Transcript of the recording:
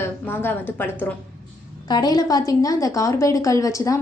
மாங்காய் வந்து பழுத்துரும். கடையில் பார்த்திங்கன்னா இந்த கார்பைடு கல் வச்சு தான்.